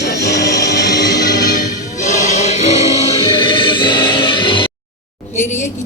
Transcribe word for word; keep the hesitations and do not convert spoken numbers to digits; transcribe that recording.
Geriye.